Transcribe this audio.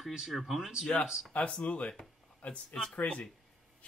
Increase your opponent's troops? Yeah, absolutely. It's crazy.